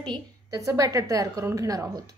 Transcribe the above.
त्याचं बॅटर तयार करून घेणार आहोत.